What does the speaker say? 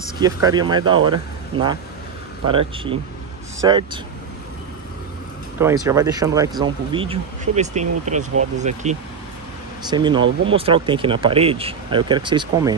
Que ficaria mais da hora na Parati, certo? Então é isso, já vai deixando o likezão pro vídeo. Deixa eu ver se tem outras rodas aqui seminova. Vou mostrar o que tem aqui na parede, aí eu quero que vocês comentem.